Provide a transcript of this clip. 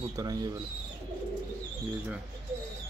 कबूतर हैं ये वाले, ये जो है।